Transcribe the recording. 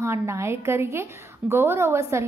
ನಾಯಕರಿಗೆ ಗೌರವ.